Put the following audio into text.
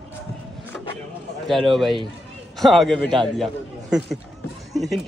चलो भाई आगे बिठा दिया।